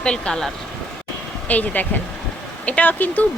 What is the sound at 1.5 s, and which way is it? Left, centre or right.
Speech, left.